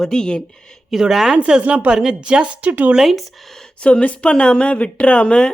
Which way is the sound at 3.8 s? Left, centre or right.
Left.